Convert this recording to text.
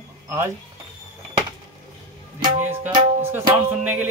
आज। देखिए इसका साउंड सुनने के लिए।